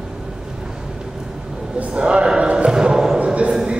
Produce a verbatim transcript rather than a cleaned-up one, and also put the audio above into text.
Listen, all right, you know, this,